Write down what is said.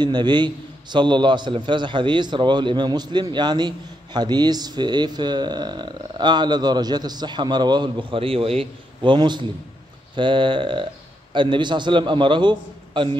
النبي صلى الله عليه وسلم. فهذا حديث رواه الإمام مسلم، يعني حديث في إيه؟ في أعلى درجات الصحة ما رواه البخاري وإيه؟ ومسلم. فالنبي صلى الله عليه وسلم أمره أن